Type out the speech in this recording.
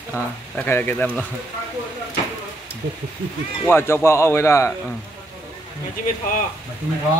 တၢ်ခါကဲတၢ်မလီၤ, ဝဲကၠီပှၢ်အီၣ်ဝဲဒၣ်,